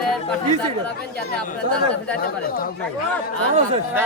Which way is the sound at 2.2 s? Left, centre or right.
Left.